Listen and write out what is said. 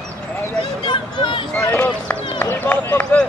Drie ballen pakken.